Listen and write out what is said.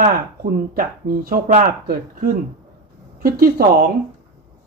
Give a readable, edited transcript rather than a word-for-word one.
คุณจะมีโชคลาภเกิดขึ้น ชุดที่สอง